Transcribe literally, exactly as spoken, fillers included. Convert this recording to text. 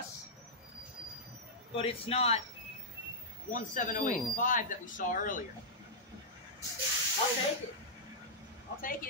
But it's not one seven oh eight five that we saw earlier. I'll take it. I'll take it.